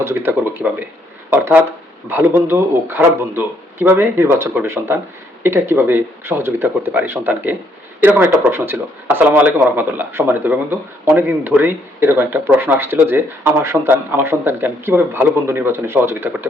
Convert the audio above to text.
সহযোগিতা করব কিভাবে, অর্থাৎ ভালো বন্ধু ও খারাপ বন্ধু কিভাবে নির্বাচন করবে সন্তান, এটা কিভাবে সহযোগিতা করতে পারি সন্তানকে, এরকম একটা প্রশ্ন ছিল। আসসালামু আলাইকুম রহমতুল্লাহ। সম্মানিত বন্ধু, অনেকদিন ধরেই এরকম একটা প্রশ্ন আসছিল যে আমার সন্তানকে আমি কিভাবে ভালো বন্ধু নির্বাচনে সহযোগিতা করতে।